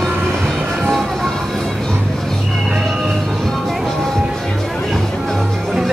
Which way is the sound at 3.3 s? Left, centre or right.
Centre.